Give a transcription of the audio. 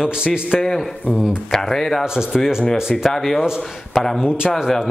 No existen carreras o estudios universitarios para muchas de las